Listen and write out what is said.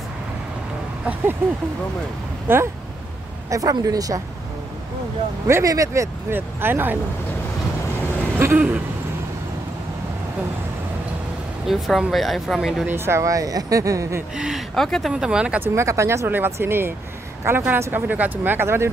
Huh? I'm from Indonesia. Wait, wait, wait, wait, wait. I know, I know. You from where? I'm from Indonesia, why? Oke teman-teman, Kak Juma katanya suruh lewat sini. Kalau kalian suka video Kak Juma, Kak Juma.